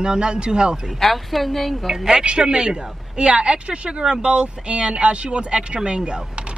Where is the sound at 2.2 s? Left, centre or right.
Right.